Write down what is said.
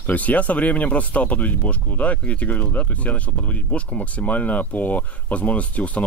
То есть я со временем просто стал подводить бошку туда, как я тебе говорил, да, то есть я начал подводить бошку максимально по возможности установки.